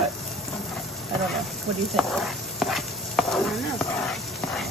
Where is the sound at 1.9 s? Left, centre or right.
Centre.